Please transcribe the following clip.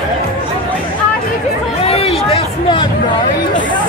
Hey, that's not nice.